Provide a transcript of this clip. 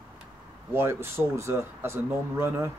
Why it was sold as a non-runner.